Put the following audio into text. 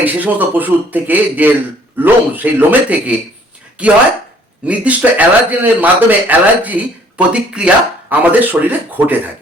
সে সমস্ত পশু থেকে যে লোম, সেই লোমের থেকে কি হয়, নির্দিষ্ট অ্যালার্জেনের মাধ্যমে অ্যালার্জি প্রতিক্রিয়া আমাদের শরীরে ঘটে থাকে।